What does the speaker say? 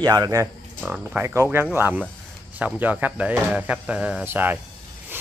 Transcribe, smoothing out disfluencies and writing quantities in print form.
Giờ rồi nghe, phải cố gắng làm xong cho khách để khách xài.